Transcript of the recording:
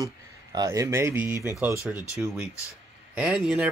It may be even closer to 2 weeks. And you never